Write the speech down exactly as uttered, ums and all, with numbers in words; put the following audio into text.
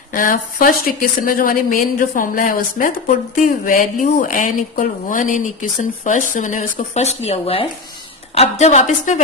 First equation में, जो हमारी मेन जो फॉर्मूला है उसमें। तो put the value n equal one in equation first, जो मैंने उसको फर्स्ट लिया हुआ है। अब जब आप इसमें।